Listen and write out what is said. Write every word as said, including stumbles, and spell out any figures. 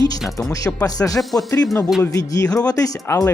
Тому що П С Ж потрібно було відігруватись, але.